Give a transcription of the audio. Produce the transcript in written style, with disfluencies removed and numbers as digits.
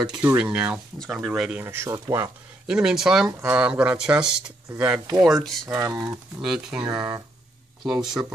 Curing now. It's going to be ready in a short while. In the meantime, I'm going to test that board. I'm making a close-up.